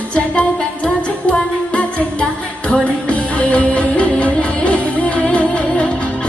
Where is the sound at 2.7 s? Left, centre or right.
Left.